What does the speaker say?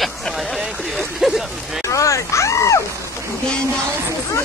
Thank you. Something to drink. Right. Again, Dallas.